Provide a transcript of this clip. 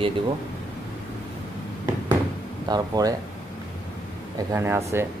দিয়ে দিব। তারপরে এখানে আছে।